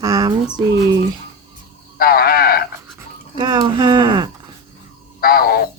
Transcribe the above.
34 95 95 96